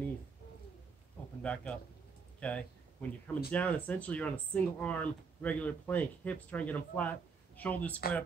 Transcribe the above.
Open back up, okay? When you're coming down, essentially you're on a single arm, regular plank. Hips, try and get them flat, shoulders squared up.